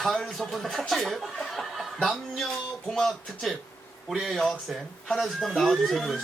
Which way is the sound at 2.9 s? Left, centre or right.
Centre.